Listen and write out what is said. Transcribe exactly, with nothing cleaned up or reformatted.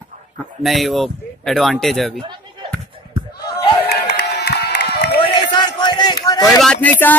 नहीं, वो एडवांटेज है अभी। कोई नहीं सर, कोई नहीं, कोई बात नहीं सर।